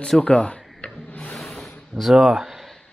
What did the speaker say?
Zucker. So.